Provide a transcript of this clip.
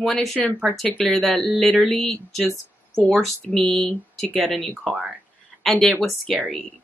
One issue in particular that literally just forced me to get a new car, and it was scary.